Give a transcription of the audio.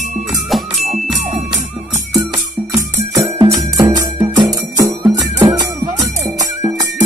(no speech)